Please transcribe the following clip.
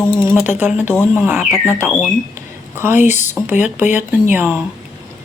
Yung matagal na doon, mga 4 na taon. Guys, ang payat-payat na niya.